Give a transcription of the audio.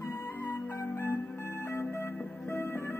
(no speech)